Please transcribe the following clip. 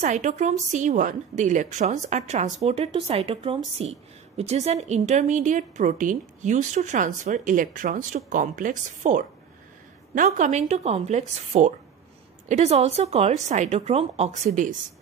Cytochrome C1, the electrons are transported to cytochrome C, which is an intermediate protein used to transfer electrons to complex 4. Now coming to complex 4. It is also called cytochrome oxidase.